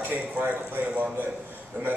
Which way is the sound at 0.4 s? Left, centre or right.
Right.